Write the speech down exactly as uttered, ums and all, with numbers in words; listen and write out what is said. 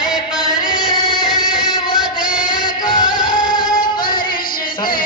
पर वो देखो फरिश्ते।